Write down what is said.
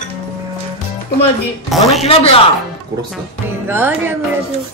うまい。殺すな。